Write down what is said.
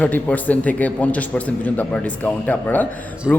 30% থেকে 50% পর্যন্ত আপনারা ডিসকাউন্টে আপনারা রুম।